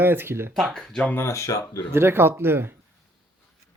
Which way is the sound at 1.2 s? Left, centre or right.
Left.